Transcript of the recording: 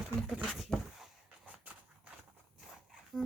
Bunu kapatıyor.